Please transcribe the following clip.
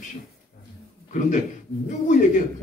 그런데 누구에게